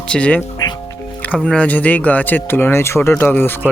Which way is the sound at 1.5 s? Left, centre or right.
Left.